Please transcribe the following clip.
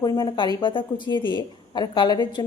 পরিমাণ কারি পাতা কুচিয়ে দিয়ে আর কালারের জন্য।